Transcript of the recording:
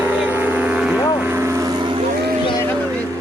เดี๋ยว คืออะไรครับแบบนี้